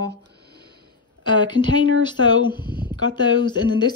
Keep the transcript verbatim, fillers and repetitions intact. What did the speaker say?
Uh, container, so got those. And then this